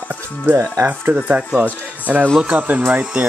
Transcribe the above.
After the fact laws, and I look up and right there.